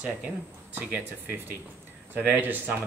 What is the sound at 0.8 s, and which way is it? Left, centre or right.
Speech, right.